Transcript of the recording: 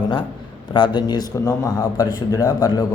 ప్రార్థన చేసుకుందాం. మహాపరిశుద్ధుడా, పరలోక.